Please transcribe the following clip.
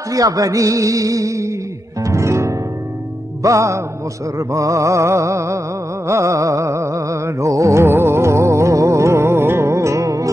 Vení, vamos hermano.